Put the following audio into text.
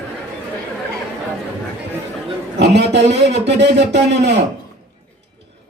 అమ్మా తల్లి, ఒక్కటే చెప్తాను నేను.